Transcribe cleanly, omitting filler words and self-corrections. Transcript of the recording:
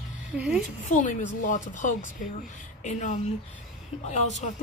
Its full name is Lots of Hugs Bear. And I also have